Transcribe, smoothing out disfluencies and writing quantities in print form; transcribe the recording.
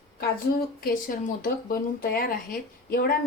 काजू केशर मोदक बनवून तयार आहेत. एवढा.